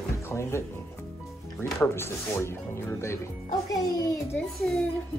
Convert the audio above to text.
We cleaned it and repurposed it for you when you were a baby. Okay, this is.